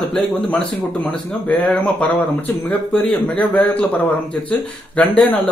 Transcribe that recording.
அந்த பிளேக் வந்து மனுஷங்க விட்டு மனுஷங்க வேகமா பரவ ஆரம்பிச்சு, மிக வேகத்துல பரவ ஆரம்பிச்சிருச்சு. 2 நாள்ல.